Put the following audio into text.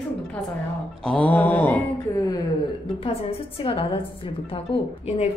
계속 높아져요. 아. 그러면은 그 높아지는 수치가 낮아지질 못하고 얘네.